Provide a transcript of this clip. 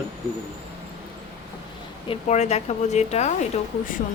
এরপরে দেখাবো যেটা, এটাও খুব সুন্দর।